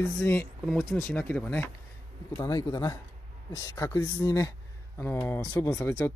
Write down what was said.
実にこの持ち主いなければね、いいことはないことだな。よし、確実にね、処分されちゃう。